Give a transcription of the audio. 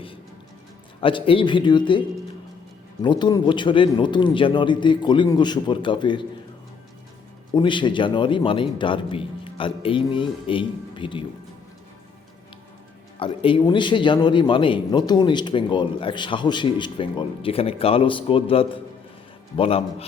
আজ এই ভিডিওতে নতুন বছরের নতুন জানুয়ারিতে কলিঙ্গ সুপার কাপের 19শে জানুয়ারি মানেই ডার্বি, আর এই নিয়েই এই ভিডিও। আর এই 19শে জানুয়ারি মানেই নতুন ইস্টবেঙ্গল, এক সাহসী ইস্টবেঙ্গল, যেখানে কার্লোস কুয়াদ্রাত বনাম।